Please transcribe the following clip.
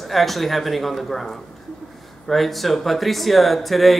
Actually happening on the ground, right? So Patrisia today